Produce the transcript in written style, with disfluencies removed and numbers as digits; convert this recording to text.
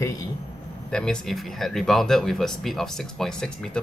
That means if it had rebounded with a speed of 6.6 meter